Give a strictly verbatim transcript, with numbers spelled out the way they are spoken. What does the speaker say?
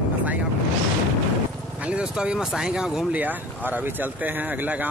मसाही गाँव। फाइनली दोस्तों अभी मसाही गाँव घूम लिया और अभी चलते हैं अगला गाँव।